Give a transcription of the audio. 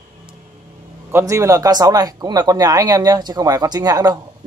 Con JBL K6 này cũng là con nhái anh em nhé, chứ không phải con chính hãng đâu.